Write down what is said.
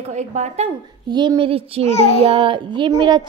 देखो एक बात बताऊं, ये मेरी चिड़िया, ये मेरा।